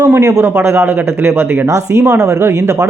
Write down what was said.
சுப்பிரமணியபுரம் பட காலகட்டத்திலே பார்த்தீங்கன்னா சீமான் அவர்கள் இந்த பட